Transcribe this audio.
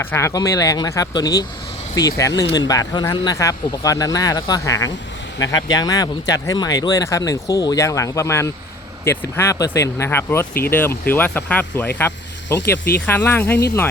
ราคาก็ไม่แรงนะครับ ตัวนี้ 410,000 บาทเท่านั้นนะครับ อุปกรณ์ด้านหน้าแล้วก็หางนะครับ ยางหน้าผมจัดให้ใหม่ด้วยนะครับ1คู่ยางหลังประมาณ 75%นะครับ รถสีเดิมถือว่าสภาพสวยครับ ผมเก็บสีคานล่างให้นิดหน่อย